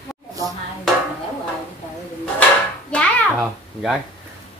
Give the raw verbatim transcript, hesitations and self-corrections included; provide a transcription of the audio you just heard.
Còn hai người đẻo rồi, trời ơi. Gái không? Không, gái.